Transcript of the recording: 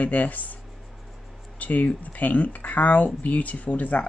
This to the pink. How beautiful does that